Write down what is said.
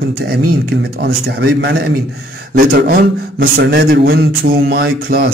كنت أمين. كلمة honest يا حبايبي معنى أمين. Later on Mr. نادر went to my class.